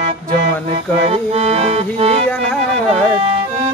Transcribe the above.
जवन कई दिही अनहार।